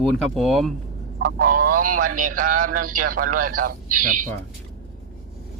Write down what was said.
บูรณ์ครับผม ครับผมวันนี้ครับน้ำเชียร์พารวยครับ ครับพ่อ